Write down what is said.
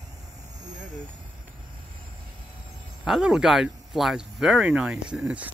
Yeah, it is. That little guy flies very nice, and it's